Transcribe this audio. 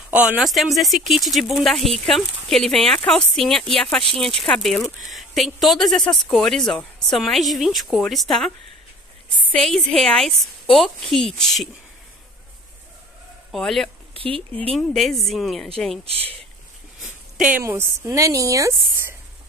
Ó, nós temos esse kit de bunda rica, que ele vem a calcinha e a faixinha de cabelo. Tem todas essas cores, ó. São mais de 20 cores, tá? R$ 6 o kit. Olha que lindezinha, gente. Temos naninhas.